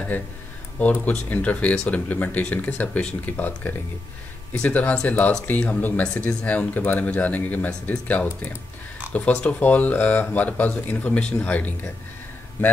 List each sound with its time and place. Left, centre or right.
1.0 s speech: centre